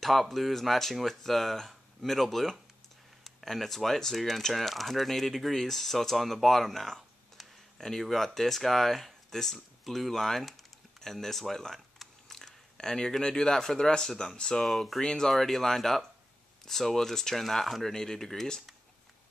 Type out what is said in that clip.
Top blue is matching with the middle blue, and it's white, so you're going to turn it 180 degrees, so it's on the bottom now. And you've got this guy, this blue line, and this white line. And you're going to do that for the rest of them. So green's already lined up, so we'll just turn that 180 degrees.